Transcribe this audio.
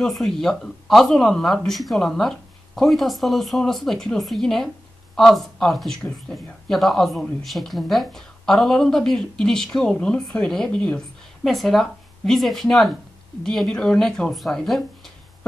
Kilosu az olanlar, düşük olanlar Covid hastalığı sonrası da kilosu yine az artış gösteriyor ya da az oluyor şeklinde aralarında bir ilişki olduğunu söyleyebiliyoruz. Mesela vize final diye bir örnek olsaydı.